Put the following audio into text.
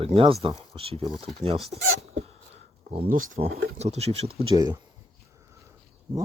Gniazda właściwie, bo tu gniazd było mnóstwo. Co tu się w środku dzieje? No.